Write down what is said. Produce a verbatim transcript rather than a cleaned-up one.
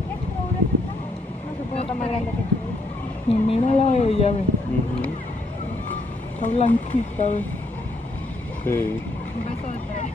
No supongo está más grande que tú. Y mírala a ella, ve. Uh-huh. Está blanquita, ve. Sí. Un beso de tres.